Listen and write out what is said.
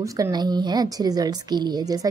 करना ही है अच्छे रिजल्ट्स के लिए। जैसा।